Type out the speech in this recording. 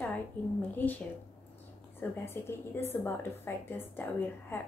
in Malaysia. So basically, it is about the factors that will help